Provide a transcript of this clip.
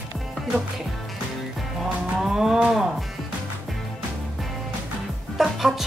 이렇게. 아, 딱 받쳐.